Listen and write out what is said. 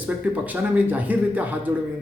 Respective पक्षांना मी जाहीररित्या हात जोडून.